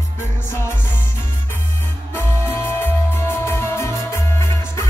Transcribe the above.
De esas. No.